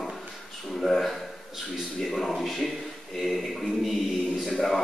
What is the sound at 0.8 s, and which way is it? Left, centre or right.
A man's voice, centre.